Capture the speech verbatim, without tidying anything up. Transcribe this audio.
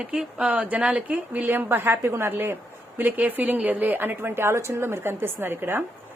ఆ, జనాలకి వీళ్ళు ఏం బా- హ్యాపీగా ఉన్నారులే, వీళ్ళకి ఏ ఫీలింగ్ లేదులే అనేటువంటి ఆలోచనలో మీరు కనిపిస్తున్నారు ఇక్కడ.